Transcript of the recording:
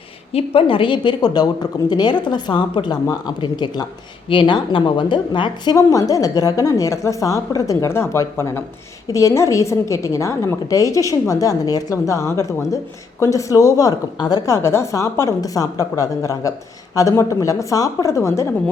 இப்போ நிறைய பேருக்கு ஒரு டவுட் இருக்கும், இந்த நேரத்தில் சாப்பிடலாமா அப்படின்னு கேட்கலாம். ஏன்னா நம்ம வந்து மேக்ஸிமம் வந்து அந்த கிரகண நேரத்தில் சாப்பிட்றதுங்கிறத அவாய்ட் பண்ணணும். இது என்ன ரீசன் கேட்டிங்கன்னா, நமக்கு டைஜஷன் வந்து அந்த நேரத்தில் வந்து ஆகிறது வந்து கொஞ்சம் ஸ்லோவாக இருக்கும். அதற்காக தான் சாப்பாடு வந்து சாப்பிடக்கூடாதுங்கிறாங்க. அது மட்டும் இல்லாமல் சாப்பிட்றது வந்து நம்ம